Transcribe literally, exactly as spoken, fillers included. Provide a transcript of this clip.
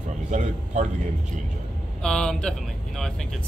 From? Is that a part of the game that you enjoy? Um, definitely. You know, I think it's.